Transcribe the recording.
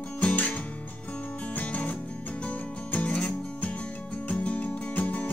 (no speech)